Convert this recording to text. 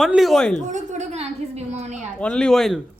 Only oil. થોડુંક થોડુંક નાખીશ બેમાં, મને યાદ. Only oil.